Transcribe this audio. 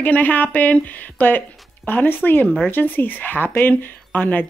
Gonna happen. But honestly, emergencies happen on a